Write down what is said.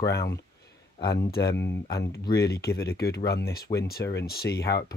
Ground and really give it a good run this winter and see how it